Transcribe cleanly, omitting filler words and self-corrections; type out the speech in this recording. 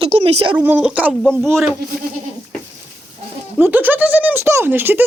Таку мисяру молока вбамбурив. Ну то чого ти за ним стогнеш? Чи ти